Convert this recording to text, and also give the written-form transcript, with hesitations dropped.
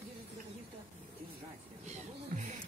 Держится на каких-то держателях. По-моему, нужно.